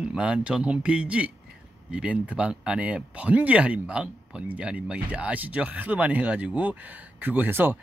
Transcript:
만천 홈페이지 이벤트방 안에 번개 할인방, 번개 할인방 이제 아시죠? 하도 많이 해가지고 그곳에서.